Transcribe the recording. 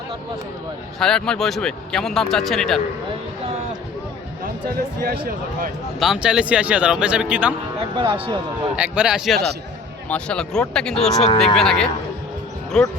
8.5 মাস বয়স হবে। কেমন দাম চাচ্ছেন এটার? দাম চাইলে 86,000 ভাই। দাম চাইলে 86,000, বেচা বিক্রির দাম? একবার 80,000 ভাই। একবারে 80,000। মার্শাল্লাহ, গ্রোথটা কিন্তু দর্শক দেখবেন আগে, গ্রোথ।